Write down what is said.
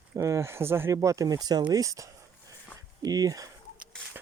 Загрібатиметься лист і.